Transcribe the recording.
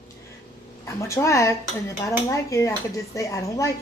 I'm going to try it, and if I don't like it, I could just say I don't like